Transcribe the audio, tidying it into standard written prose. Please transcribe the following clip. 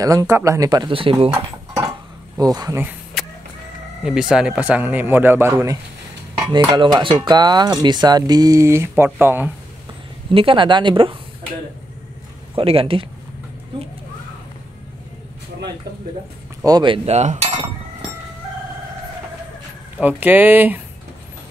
Lengkap lah nih 400.000. Nih. Ini bisa nih pasang nih model baru nih. Ini kalau nggak suka bisa dipotong. Ini kan ada nih, bro. Ada. Kok diganti? Tuh. Warna hitam beda. Oh, beda. Oke.